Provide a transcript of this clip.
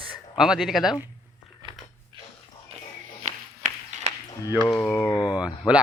Mama, dini ka daw? Yun. Wala.